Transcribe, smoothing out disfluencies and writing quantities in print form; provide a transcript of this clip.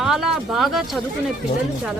చాలా బాగా చదువుకునే పిల్లలు చాలా.